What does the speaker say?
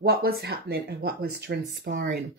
What was happening and what was transpiring.